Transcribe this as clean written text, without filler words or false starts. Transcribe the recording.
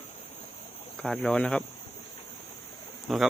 อากาศร้อนนะครับ นะครับ